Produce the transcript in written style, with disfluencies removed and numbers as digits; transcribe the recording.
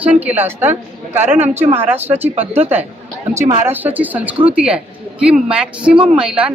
केला असता, कारण आमची महाराष्ट्राची पद्धत आहे, आमची महाराष्ट्राची संस्कृती आहे की मॅक्सिमम महिला.